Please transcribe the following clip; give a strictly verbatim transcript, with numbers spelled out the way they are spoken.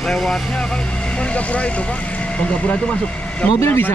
Lewatnya kalau cuma gapura itu, Pak. Oh, gapura itu masuk. Gapura. Mobil bisa?